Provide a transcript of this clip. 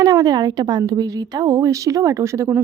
এখানে আমাদের আরেকটা বান্ধবী রীতা, ও এসেছিলো, বাট ওর সাথে কোনো